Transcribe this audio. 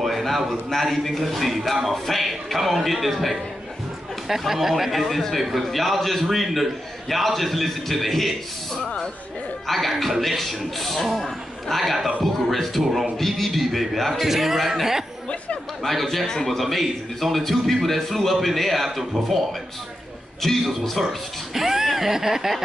And I was not even conceived. I'm a fan. Come on, get this paper. Come on and get this paper. Because y'all just listen to the hits. I got collections. I got the Bucharest tour on DVD, baby. I'm telling you right now. Michael Jackson was amazing. There's only two people that flew up in the air after a performance. Jesus was first.